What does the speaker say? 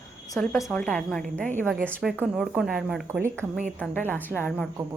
ಸ್ವಲ್ಪ salt add ಮಾಡಿದ್ದೆ. ಇವಾಗ ಎಷ್ಟು ಬೇಕೋ ನೋಡ್ಕೊಂಡು ಆ್ಯಡ್ ಮಾಡ್ಕೊಳ್ಳಿ. ಕಮ್ಮಿ ಇತ್ತಂದರೆ ಲಾಸ್ಟಲ್ಲಿ ಆ್ಯಡ್ ಮಾಡ್ಕೋಬೋದು.